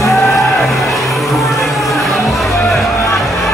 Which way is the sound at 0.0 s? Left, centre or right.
Left.